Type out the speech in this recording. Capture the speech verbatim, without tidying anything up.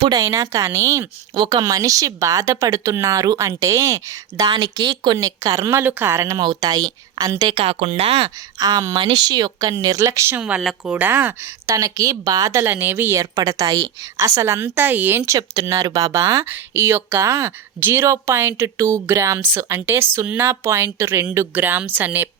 ఎప్పుడైనా కానీ ఒక మనిషి బాధపడుతున్నారు అంటే దానికి కొన్ని కర్మలు కారణమవుతాయి. అంతేకాకుండా ఆ మనిషి యొక్క నిర్లక్ష్యం వల్ల కూడా తనకి బాధలు అనేవి ఏర్పడతాయి. అసలంతా ఏం చెప్తున్నారు బాబా? ఈ యొక్క zero point two grams అంటే సున్నా పాయింట్ రెండు గ్రామ్స్ అనే.